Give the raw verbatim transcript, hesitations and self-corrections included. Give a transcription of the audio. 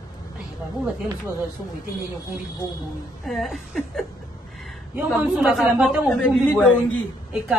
Babo batele mosusu bazwa biso boye te, ndenge okumbi liboko boye. Yo mwa mosusu olati elamba ntango okumbi boye. Dongi.